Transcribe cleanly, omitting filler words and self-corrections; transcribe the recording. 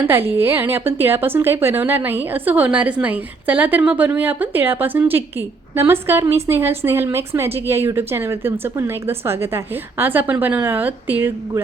आली आहे आणि आपण तिळापासून काही बनवणार नाही असं होणारच नाही. चला तर मग बनवूया आपण तिळापासून चिक्की. नमस्कार, मी स्नेहल, स्नेहल मेक्स मॅजिक या यूट्यूब चॅनलवर तुमचं पुन्हा एकदा स्वागत आहे. आज आपण बनवणार आहोत तीळ.